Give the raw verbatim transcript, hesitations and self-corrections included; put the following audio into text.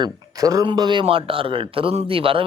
திரும்பவே மாட்டார்கள், திருந்தி வரவே.